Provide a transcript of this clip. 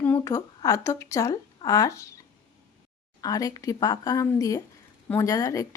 মুঠো আতপ চাল আর একটি পাকা আম দিয়ে মজাদার একটি।